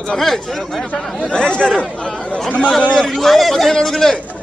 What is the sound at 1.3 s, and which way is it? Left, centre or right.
Speech, left.